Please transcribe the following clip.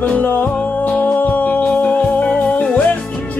Along West.